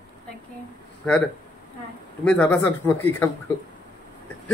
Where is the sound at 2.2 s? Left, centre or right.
Centre.